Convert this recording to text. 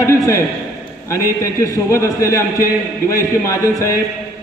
पाटील साहेब आणि त्यांचे सोबत असलेले आमचे DYSP Mahajan साहेब.